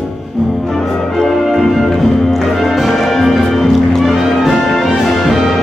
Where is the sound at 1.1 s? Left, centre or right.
Centre.